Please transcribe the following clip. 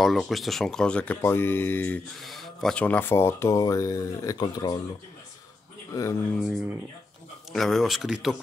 Queste sono cose che poi faccio una foto e controllo. L'avevo scritto.